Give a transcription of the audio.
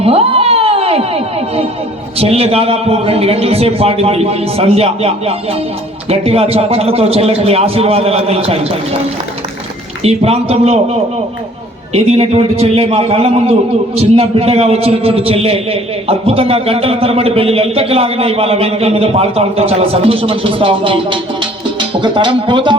చెల్లె దాదాపు 2 గంటల సేపు పాడింది సంధ్య. గట్టిగా చప్పట్లతో చెల్లెకి మీ ఆశీర్వాదాలు అందించాలి. ఈ ప్రాంతంలో ఎదిగినటువంటి చెల్లె, మా కళ్ళ ముందు చిన్న బిడ్డగా వచ్చినటువంటి చెల్లె అద్భుతంగా గంటల తరబడి బెల్లి లలితకలాగానే ఇవాళ వేదికల మీద పాడుతూ ఉంటే చాలా సంతోషం అనిపిస్తా ఉంది. ఒక తరం పోతా.